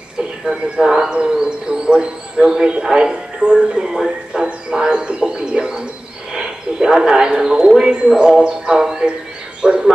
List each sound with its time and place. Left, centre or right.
0.2 s speech: centre
6.3 s a sound: centre
9.6 s speech: centre